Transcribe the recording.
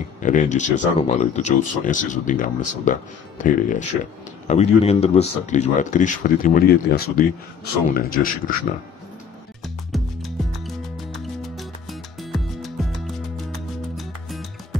Range છે. સારો માલ હોય તો 1480 સુધી ગામડા સોદા થઈ રહ્યા છે. આ વિડીયોની અંદર બસ આટલી જ વાત કરીશ. ફરીથી મળીએ, ત્યાં સુધી સૌને જય શ્રી કૃષ્ણ.